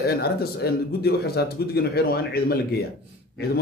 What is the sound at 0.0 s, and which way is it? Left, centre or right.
Speech, left.